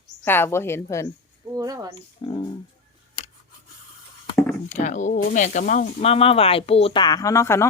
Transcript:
ค่ะบ่เห็นเพิ่น ปูแล้วอ่อน อืม ค่ะโอ้แม่ก็มาไหว้ปู่ตาเฮาเนาะค่ะเนาะ